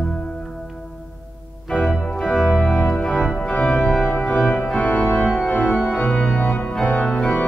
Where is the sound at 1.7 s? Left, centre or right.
Centre.